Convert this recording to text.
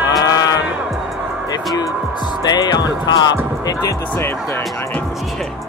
If you stay on top, it did the same thing. I hate this game.